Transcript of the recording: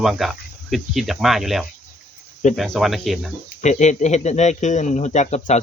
วังกะคือคิดอยากมาอยู่แล้ว แขวงสะหวันนะเขตนะ ເຮັດໄດ້ຄືຮູ້ຈັກກັບສາວ